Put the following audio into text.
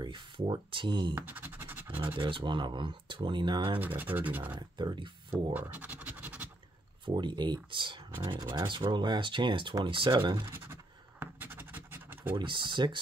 14. There's one of them. 29, we got 39, 34, 48. All right, last row, last chance. 27, 46.